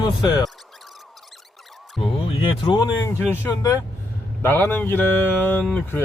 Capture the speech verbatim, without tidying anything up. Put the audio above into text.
호스예요. 이게 들어오는 길은 쉬운데 나가는 길은 그.